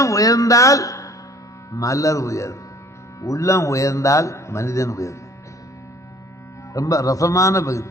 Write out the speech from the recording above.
உயர்ந்தால் மலர் உயரும், உள்ளம் உயர்ந்தால் மனிதன் உயரும். ரொம்ப ரசமான பகுதி.